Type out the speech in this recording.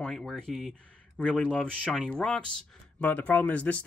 Point where he really loves shiny rocks, but the problem is this